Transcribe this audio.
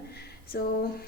So.